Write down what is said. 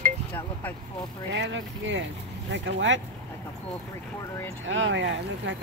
Does that look like full three? That looks good. Like a what? Like a full 3/4 inch bead? Oh yeah, it looks like.